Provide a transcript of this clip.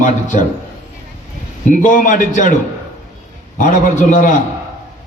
మాటిచ్చాడు. ఇంకో మాట ఇచ్చాడు, ఆడపడుచున్నారా,